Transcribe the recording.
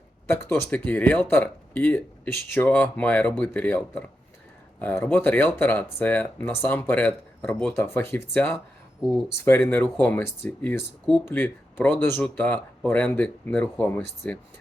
Так хто ж такий ріелтор і що має робити ріелтор? Робота ріелтора – це насамперед робота фахівця у сфері нерухомості із куплі, продажу та оренди нерухомості.